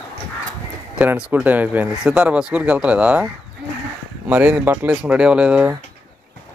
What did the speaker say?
తినండి, school time అయిపోయింది. సితార స్కూల్కి వెళ్తలేదా? మరేంది బట్టలు వేసుకుని రెడీ అవ్వలేదు?